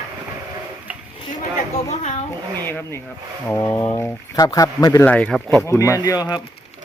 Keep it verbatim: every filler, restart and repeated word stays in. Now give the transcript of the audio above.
ซื้อมาจากโกโบเฮา ผมก็มีครับนี่ครับ อ๋อครับครับไม่เป็นไรครับ ขอบคุณมาก ผมมีอันเดียวครับ